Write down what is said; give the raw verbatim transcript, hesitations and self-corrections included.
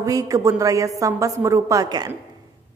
Kebun Raya Sambas merupakan.